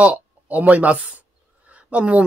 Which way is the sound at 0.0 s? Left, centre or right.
Right.